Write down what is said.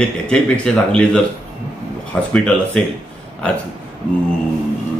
त्याच्याहीपेक्षा चांगले जर हॉस्पिटल असेल आज.